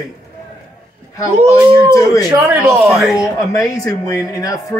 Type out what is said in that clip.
How are you doing? Johnny boy! After your amazing win in that 3.